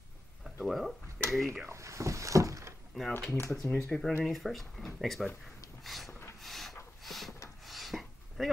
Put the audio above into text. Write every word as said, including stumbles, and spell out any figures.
Well, there you go. Now, can you put some newspaper underneath first? Thanks, bud. I think